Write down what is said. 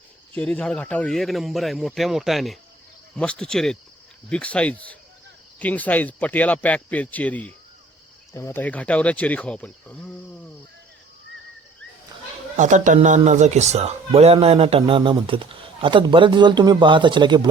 Cherry झाड घाटावर एक नंबर आहे, मोठ्या मोठ्या आहे, मस्त चेरी आहेत, big size, king size, Patiala pack cherry. त्यामुळे आता हे घाटावर चेरी खाऊ आपण. आता टन्ना अण्णाचा किस्सा. बळ्यांना यांना टन्ना अण्णा म्हणतात. आता बरेच दिवस तुम्ही पाहत असाल की.